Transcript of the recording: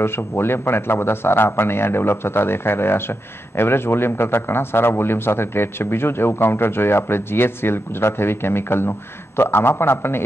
છે. વોલ્યુમ પણ એટલા બધા સારા આપણને અહીંયા ડેવલપ થતા દેખાઈ રહ્યા છે. એવરેજ વોલ્યુમ કરતાં ઘણા સારા વોલ્યુમ સાથે ટ્રેડ છે. બીજું જ એવું કાઉન્ટર જોઈએ આપણે જીએચસીએલ, ગુજરાત હેવી કેમિકલનું, તો આમાં પણ આપણને.